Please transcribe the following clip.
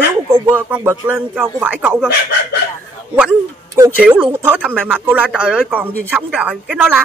Nếu cô con bực lên cho cô bãi cô thôi, quánh cô xỉu luôn, thối thăm mẹ mặt cô la trời ơi còn gì sống trời. Cái nó la.